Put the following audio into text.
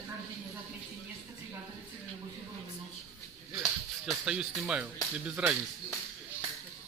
Награждение за третье место приготовиться Глебу Февронину. Сейчас стою, снимаю, мне без разницы.